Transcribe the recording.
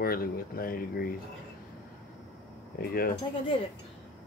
Squarely with 90 degrees. There you go. I think I did it.